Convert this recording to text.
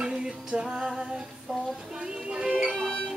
Died for me.